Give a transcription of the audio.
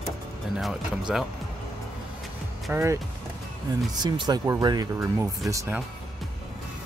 And now it comes out. Alright, and it seems like we're ready to remove this now.